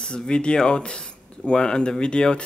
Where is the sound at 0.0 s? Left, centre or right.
Centre.